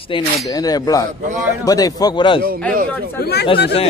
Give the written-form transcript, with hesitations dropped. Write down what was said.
Standing at the end of that block. But they fuck with us. That's what I'm saying.